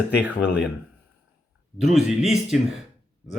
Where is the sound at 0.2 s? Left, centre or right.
Centre.